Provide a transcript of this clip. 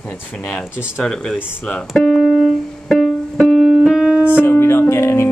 Notes for now. Just start it really slow, so we don't get any